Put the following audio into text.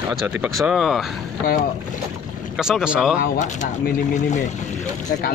Aja dipaksa. Kayak Kesel-kesel. Mau, Pak, tak minim-minime. Iya.